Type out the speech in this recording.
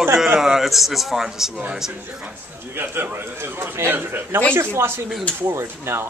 Good. It's fine. Just a little icing. Will be fine. You got that right. As long as you guys are happy. Now, what's your philosophy moving forward now?